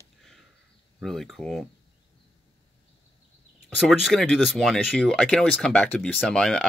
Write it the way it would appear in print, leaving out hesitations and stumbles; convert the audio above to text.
Really cool. So we're just going to do this one issue. I can always come back to Buscema.